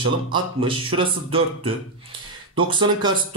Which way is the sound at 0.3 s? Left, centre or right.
Centre.